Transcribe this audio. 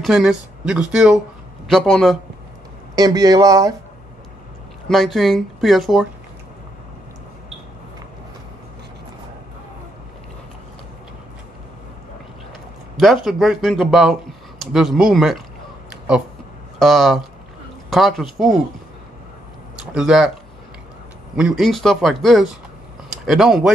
Tennis, you can still jump on the NBA Live 19 PS4. That's the great thing about this movement of conscious food, is that when you eat stuff like this, it don't weigh.